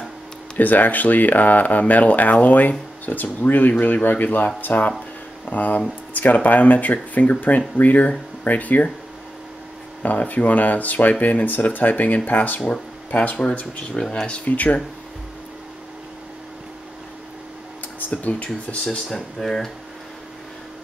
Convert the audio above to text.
Is actually a metal alloy, so it's a really, really rugged laptop. It's got a biometric fingerprint reader right here. If you want to swipe in instead of typing in passwords, which is a really nice feature. It's the Bluetooth assistant there.